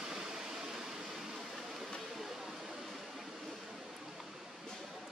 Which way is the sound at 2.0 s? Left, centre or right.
Centre.